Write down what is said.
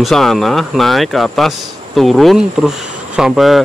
Sana naik ke atas, turun terus sampai.